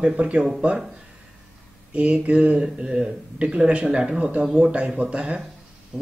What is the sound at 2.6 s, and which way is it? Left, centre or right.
Speech, centre.